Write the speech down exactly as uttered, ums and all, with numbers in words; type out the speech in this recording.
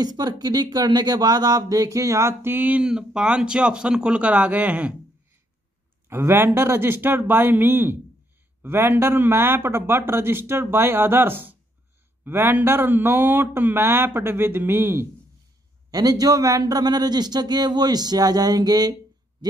इस पर क्लिक करने के बाद आप देखिए यहाँ तीन पाँच छः ऑप्शन खुलकर आ गए हैं। Vendor registered by me, vendor mapped but registered by others, vendor not mapped with me. यानी जो वेंडर मैंने रजिस्टर किए वो इससे आ जाएंगे।